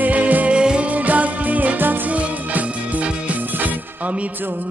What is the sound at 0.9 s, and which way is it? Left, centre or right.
Music, right.